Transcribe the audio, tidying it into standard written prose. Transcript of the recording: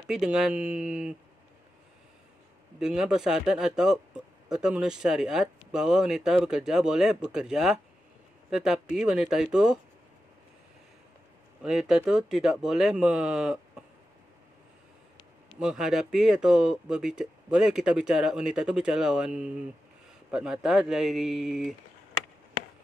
Dengan persyaratan atau menurut syariat bahwa wanita bekerja boleh bekerja, tetapi wanita itu tidak boleh menghadapi atau berbicara, boleh kita bicara, wanita itu bicara lawan empat mata dari.